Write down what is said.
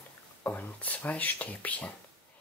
Und zwei Stäbchen.